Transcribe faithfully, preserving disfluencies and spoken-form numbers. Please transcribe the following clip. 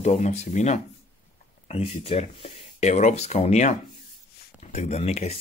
Podobna vsebina, in sicer Evropska unija, tako da nekaj.